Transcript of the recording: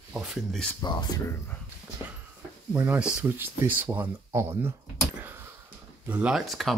Off in this bathroom. When I switch this one on, the lights come